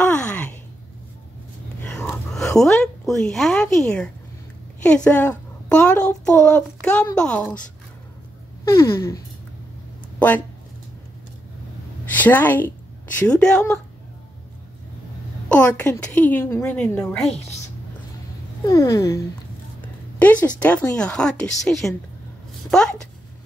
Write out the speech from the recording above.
What we have here is a bottle full of gumballs. But should I chew them or continue winning the race? This is definitely a hard decision, but